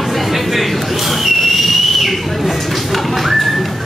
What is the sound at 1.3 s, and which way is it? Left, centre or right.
Whistle, centre.